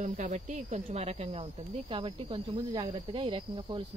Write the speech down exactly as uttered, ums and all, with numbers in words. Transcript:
కాబట్టి కొంచెం ఆ రకంగా ఉంటుంది. కాబట్టి కొంచెం ముందు జాగ్రత్తగా ఈ రకంగా పోల్స్.